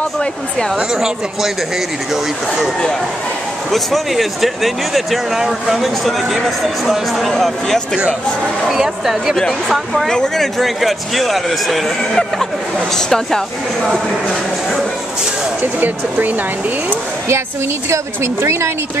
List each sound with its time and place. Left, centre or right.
0.9 s speech: centre
3.7 s speech: centre
10.1 s speech: centre
12.9 s speech: centre
15.6 s speech: right
17.8 s speech: right